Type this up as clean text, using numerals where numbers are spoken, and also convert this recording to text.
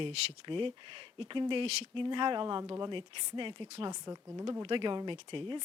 Değişikliği. İklim değişikliğinin her alanda olan etkisini enfeksiyon hastalıklarında da burada görmekteyiz.